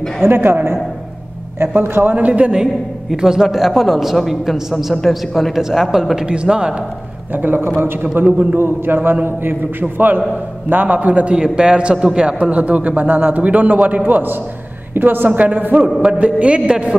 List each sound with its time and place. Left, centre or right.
0.2 s a man's voice: right
2.1 s a man's voice: right
2.6 s a man's voice: centre
5.6 s a man's voice: centre
7.3 s a woman's voice: right
8.5 s a man's voice: right
11.3 s a man's voice: centre